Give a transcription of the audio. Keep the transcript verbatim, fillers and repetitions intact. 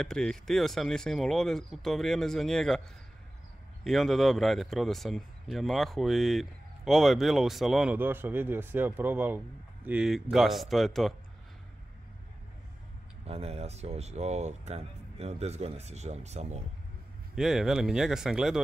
Najprije i htio sam, nisam imao love u to vrijeme za njega. I onda dobro, ajde, prodao sam Yamahu i ovo je bilo u salonu, došao, vidio, sjeo, probao i gas, to je to. A ne, ja si ovo, ovo, kažem, jedno deset godina si želim samo ovo. Je, je, velim, i njega sam gledao.